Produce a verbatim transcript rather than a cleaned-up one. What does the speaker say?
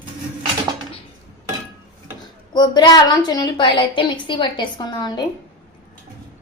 కొబ్బరి, అల్లం, చిన్నుల్లిపాయలు అయితే మిక్సీ పట్టేసుకుందామండి.